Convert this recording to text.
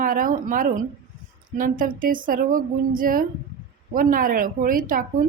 मारून नंतर ते सर्व गुंज व नारळ होळीत टाकून.